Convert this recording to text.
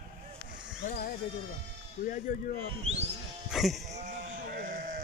बड़ा है बेजोड़।